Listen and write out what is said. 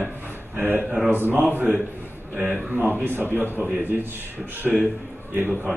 Rozmowy mogli sobie odpowiedzieć przy jego końcu.